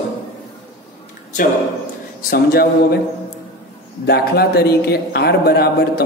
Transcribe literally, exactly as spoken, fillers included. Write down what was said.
ચલો સમજાવવું હવે. દાખલા તરીકે આર બરાબર.